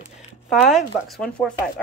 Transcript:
$5, 1, 4, 5.